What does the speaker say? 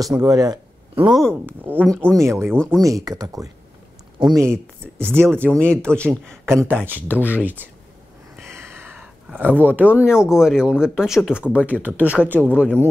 Честно говоря, но умелый, умейка такой. Умеет сделать и умеет очень контачить, дружить. Вот, и он меня уговорил, он говорит: ну что ты в кабаке-то, ты же хотел вроде музыку.